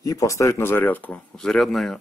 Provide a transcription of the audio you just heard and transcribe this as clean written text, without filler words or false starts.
И поставить на зарядку. Зарядное.